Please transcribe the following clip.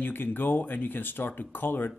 You can go and you can start to color it.